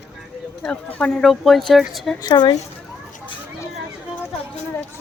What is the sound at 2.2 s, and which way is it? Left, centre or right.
Speech, left.